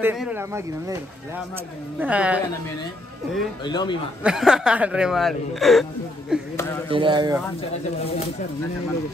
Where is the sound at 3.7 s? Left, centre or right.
Centre.